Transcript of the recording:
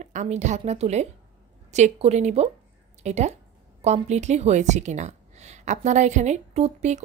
আমি ঢাকনা তুলে চেক করে নিব এটা কমপ্লিটলি হয়েছে কিনা। আপনারা এখানে টুথপিক।